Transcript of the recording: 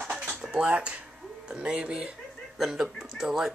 The black, the navy, then the light.